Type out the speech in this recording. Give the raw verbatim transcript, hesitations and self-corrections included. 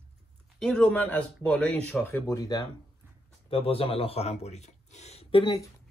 این رو من از بالای این شاخه بریدم و بازم الان خواهم برید. ببینید.